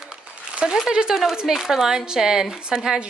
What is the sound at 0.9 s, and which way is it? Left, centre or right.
Speech, centre.